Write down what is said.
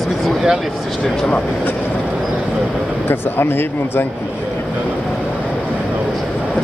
Mit diesem Airlift-System, schau mal. Kannst du anheben und senken.